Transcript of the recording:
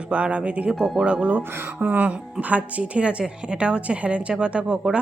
আর আমি এদিকে পকোড়াগুলো ভাজছি, ঠিক আছে। এটা হচ্ছে হেলেঞ্চা পাতা পকোড়া।